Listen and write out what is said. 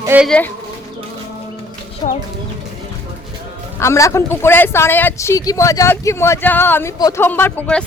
এই যে সব আমরা এখন পুকুরে স্নানে যাচ্ছি। কি মজা, কি মজা! আমি প্রথমবার পুকুরে।